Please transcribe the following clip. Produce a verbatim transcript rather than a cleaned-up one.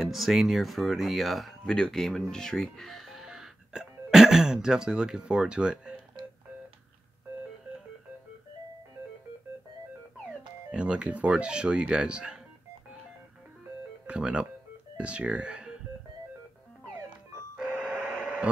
Insane year for the uh, video game industry. Definitely looking forward to it. And looking forward to show you guys coming up this year.